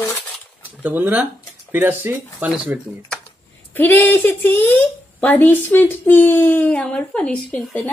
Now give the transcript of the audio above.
তো বন্ধুরা, ফিরে আসছি পানিশমেন্ট নিয়ে। ফিরে এসেছি পানিশমেন্ট নিয়ে। আমার পানিশমেন্ট, তাই না?